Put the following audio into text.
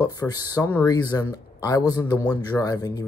But for some reason, I wasn't the one driving.